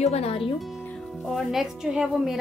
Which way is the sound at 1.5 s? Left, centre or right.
Centre.